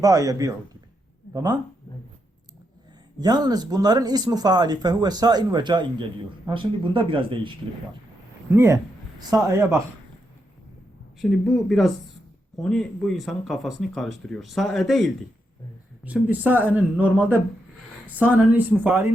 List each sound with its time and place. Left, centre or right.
0.0 s speech: centre
3.2 s speech: centre
8.5 s a man's voice: centre
11.2 s speech: centre